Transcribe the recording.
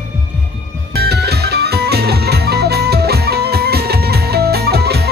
(no speech)